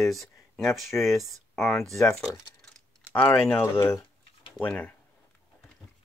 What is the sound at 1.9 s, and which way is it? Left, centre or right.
Speech, left.